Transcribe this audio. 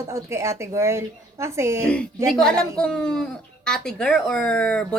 Out kay ate girl. Kasi Hindi ko alam kung ate girl or boy.